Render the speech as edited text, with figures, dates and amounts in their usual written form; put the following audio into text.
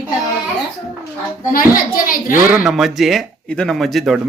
ಇವರು ನಮ್ಮ ಅಜ್ಜಿ, ಇದು ನಮ್ಮ ಅಜ್ಜಿ ದೊಡ್ಡ.